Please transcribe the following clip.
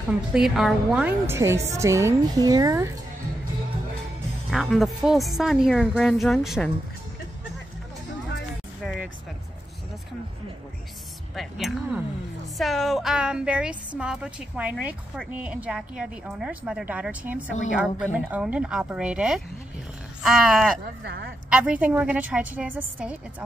Complete our wine tasting here out in the full sun here in Grand Junction. Very expensive. So this comes from Greece, but yeah. So very small boutique winery. Courtney and Jackie are the owners, mother-daughter team. So we are women-owned and operated. Fabulous. Love that. Everything we're going to try today is estate. It's